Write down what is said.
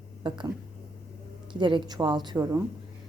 Bakın. Giderek çoğaltıyorum.